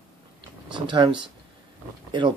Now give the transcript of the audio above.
Sometimes it'll